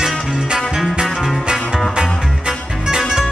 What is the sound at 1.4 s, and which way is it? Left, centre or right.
Music, centre.